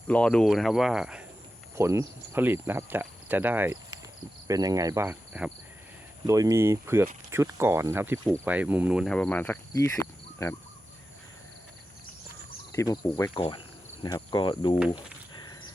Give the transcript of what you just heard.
รอดูนะครับว่า ผลผลิตนะครับจะได้ เป็นยังไงบ้างนะครับ โดยมีเผือกชุดก่อนนะครับที่ปลูกไว้มุมนู้นนะครับประมาณสัก 20นะครับ ที่มาปลูกไว้ก่อนนะครับ ก็ดู